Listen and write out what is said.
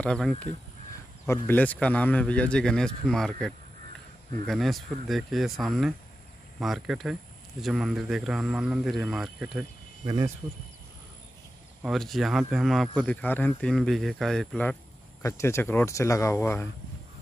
बाराबंकी और विलेज का नाम है भैया जी गणेशपुर मार्केट। गणेशपुर देखिए सामने मार्केट है। ये जो मंदिर देख रहे हैं हनुमान मंदिर, ये मार्केट है गणेशपुर। और यहाँ पे हम आपको दिखा रहे हैं 3 बीघे का एक प्लाट कच्चे चक रोड से लगा हुआ है।